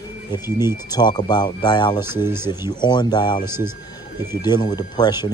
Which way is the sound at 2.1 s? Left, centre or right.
Centre.